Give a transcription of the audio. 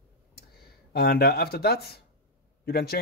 And after that, you can change.